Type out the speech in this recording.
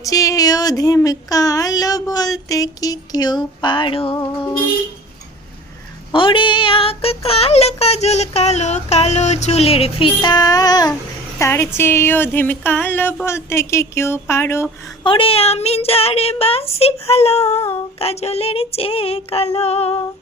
চেয়ে অধিম কালো বলতে কি কেউ পারো? ওরে আঁক কালো কাজল কালো কালো চুলের ফিতা, তার চেয়ে অধিম কালো বলতে কি কেউ পারো? ওরে আমি যারে বাসি ভালো কাজলের চেয়ে কালো।